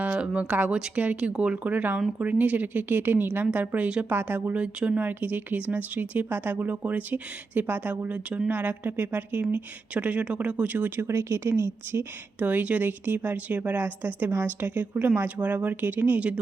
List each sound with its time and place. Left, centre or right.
0.0 s speech: right